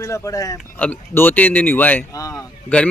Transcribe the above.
पड़ा है। अब 2-3 दिन हुआ है। हाँ। घर।